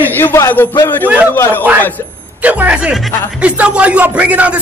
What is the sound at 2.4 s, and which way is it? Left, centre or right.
Speech, right.